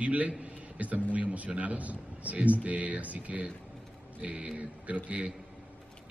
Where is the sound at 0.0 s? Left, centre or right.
Right.